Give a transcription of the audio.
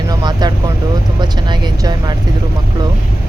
ಏನೋ ಮಾತಾಡಿಕೊಂಡು ತುಂಬ ಚೆನ್ನಾಗಿ ಎಂಜಾಯ್ ಮಾಡ್ತಿದ್ರು ಮಕ್ಕಳು.